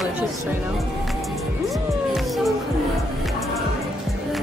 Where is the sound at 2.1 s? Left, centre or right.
Centre.